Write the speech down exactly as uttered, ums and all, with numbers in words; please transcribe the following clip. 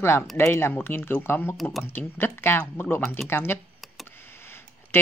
Là đây là một nghiên cứu có mức độ bằng chứng rất cao, mức độ bằng chứng cao nhất.